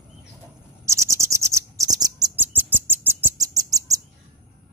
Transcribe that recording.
(no speech)